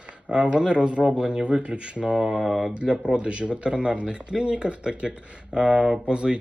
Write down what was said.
Вони розроблені виключно для продажі в ветеринарних клініках, так як позиція.